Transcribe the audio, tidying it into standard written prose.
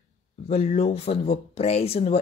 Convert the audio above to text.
We loven, we prijzen, we